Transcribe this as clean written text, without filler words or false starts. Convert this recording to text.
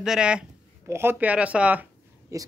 है, बहुत प्यारा सा। इस।